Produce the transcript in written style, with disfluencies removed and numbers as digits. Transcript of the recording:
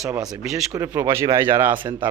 সব আছে। বিশেষ করে প্রবাসী ভাই যারা আছেন তারা।